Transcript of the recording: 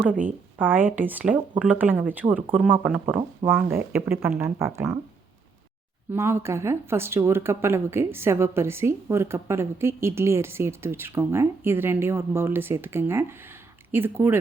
கூடவே பாயா டேஸ்ட்டில் உருளைக்கிழங்கு வச்சு ஒரு குருமா பண்ண போகிறோம். வாங்க எப்படி பண்ணலான்னு பார்க்கலாம். மாவுக்காக ஃபஸ்ட்டு ஒரு கப் அளவுக்கு செவப்பரிசி, ஒரு கப் அளவுக்கு இட்லி அரிசி எடுத்து வச்சுருக்கோங்க. இது ரெண்டையும் ஒரு பவுலில் சேர்த்துக்கோங்க. இது கூட.